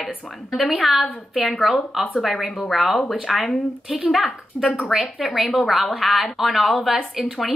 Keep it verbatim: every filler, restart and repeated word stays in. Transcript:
This one. And then we have Fangirl, also by Rainbow Rowell, which I'm taking back. The grip that Rainbow Rowell had on all of us in twenty